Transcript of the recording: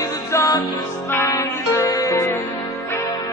The darkness find the day.